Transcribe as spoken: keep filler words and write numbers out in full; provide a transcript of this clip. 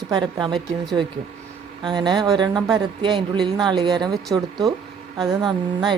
പരത്താൻ പറ്റിയെന്ന് ചോദിക്കും. അങ്ങനെ ഒരെണ്ണം പരത്തി അതിന്റെ ഉള്ളിൽ നാളികേരം വെച്ച് കൊടുത്തു. അത് നന്നായിട്ട്.